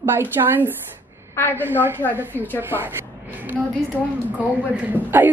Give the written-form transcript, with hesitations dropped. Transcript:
By chance. I will not hear the future part. No, these don't go with the look. Are you